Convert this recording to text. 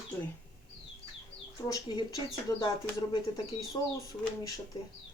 Трошки гірчиці додати і зробити такий соус, вимішати.